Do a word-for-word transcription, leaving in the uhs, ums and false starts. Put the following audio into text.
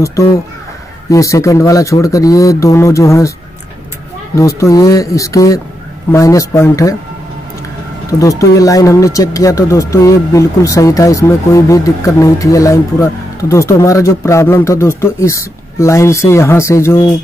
दोस्तों ये सेकंड वाला छोड़कर ये दोनों जो है दोस्तों ये इसके माइनस पॉइंट है। तो दोस्तों ये लाइन हमने चेक किया तो दोस्तों ये बिल्कुल सही था, इसमें कोई भी दिक्कत नहीं थी, ये लाइन पूरा। तो दोस्तों हमारा जो प्रॉब्लम था दोस्तों इस लाइन से यहाँ से जो।